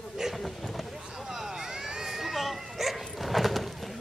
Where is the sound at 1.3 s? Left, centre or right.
Centre.